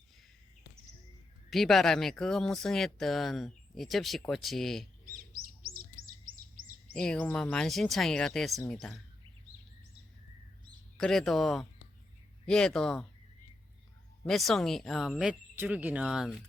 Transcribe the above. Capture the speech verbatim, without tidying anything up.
비바람에 그거 무성했던 이 접시꽃이 이거 뭐 만신창이가 됐습니다. 그래도 얘도 몇 송이, 어, 몇 줄기는.